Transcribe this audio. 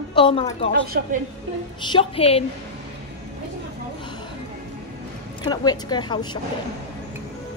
Oh my god. House shopping. Shopping. Cannot wait to go house shopping.